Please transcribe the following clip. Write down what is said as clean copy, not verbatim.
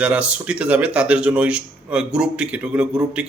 যারা ছুটিতে যাবে তাদের জন্য ওই গ্রুপ টিকিট, ওগুলো গ্রুপ টিকিট।